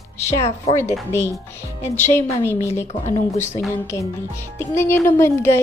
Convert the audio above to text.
Siya for that day. And siya yung mamimili kung anong gusto niyang candy. Tignan niyo naman, guys.